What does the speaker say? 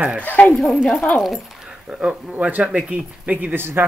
I don't know. Watch out, Mickey. Mickey, this is not.